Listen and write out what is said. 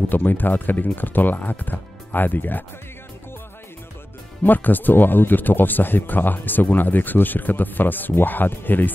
Ugu dambaynta aad ka dhigan karto lacagta caadiga ah. Mar kasta oo aad u dirto qof saaxiibka ah, isaguna adeegsado shirkadda Faras, waxaad helaysaa.